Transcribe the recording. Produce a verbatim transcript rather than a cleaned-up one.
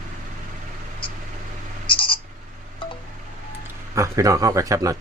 อ่ะพี่น้องเข้ากับแคปหน้า